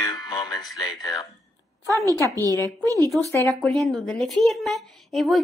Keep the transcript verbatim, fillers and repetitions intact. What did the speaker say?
Moments later. Fammi capire, quindi tu stai raccogliendo delle firme e vuoi